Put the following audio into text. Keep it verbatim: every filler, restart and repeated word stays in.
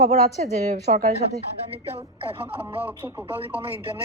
খবর আছে যে সরকারের সাথে? আগামীকাল এখন আমরা হচ্ছে টোটালি কোনো ইন্টারনেট।